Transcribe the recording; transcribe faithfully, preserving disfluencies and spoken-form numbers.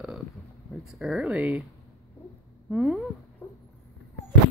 It's early. Hmm?